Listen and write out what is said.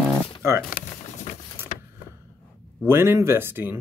All right. When investing,